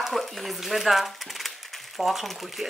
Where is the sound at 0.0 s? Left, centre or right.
Centre.